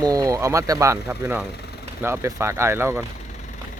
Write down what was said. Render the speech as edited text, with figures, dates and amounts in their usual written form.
โมเอามาแต่บ้านครับพี่น้องแล้วเอาไปฝากอ้ายเล่าก่อน